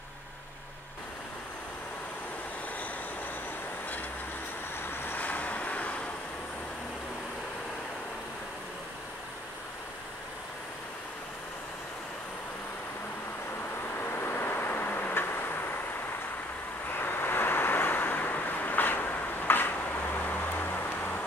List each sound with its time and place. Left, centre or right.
4.9 s vehicle: left
13.9 s vehicle: left
17.0 s vehicle: left
20.2 s music: left